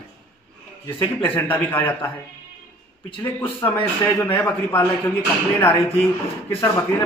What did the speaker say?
जिसे कि प्लेसेंटा भी कहा जाता है। पिछले कुछ समय से जो नए बकरी पालक है उनकी कंप्लेन आ रही थी कि सर बकरी ने